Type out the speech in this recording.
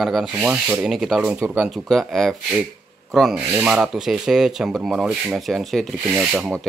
Rekan semua, sore ini kita luncurkan juga FX Crown 500cc chamber monolit CNC, triggernya udah model.